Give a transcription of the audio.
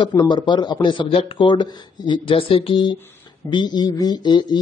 Number पर अपने subject code जैसे कि BEVAE।